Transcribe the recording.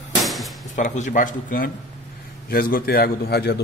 Os parafusos debaixo do câmbio. Já esgotei a água do radiador.